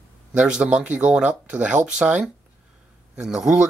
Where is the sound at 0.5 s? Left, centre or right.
Centre.